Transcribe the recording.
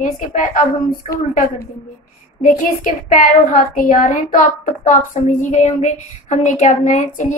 इसके पैर। अब हम इसको उल्टा कर देंगे। देखिए इसके पैर और हाथ तैयार हैं। तो अब तक तो आप समझ ही गए होंगे हमने क्या बनाया है। चलिए।